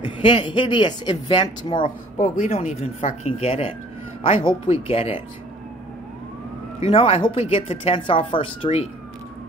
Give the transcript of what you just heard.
Hideous event tomorrow. Well, we don't even fucking get it. I hope we get it. You know, I hope we get the tents off our street.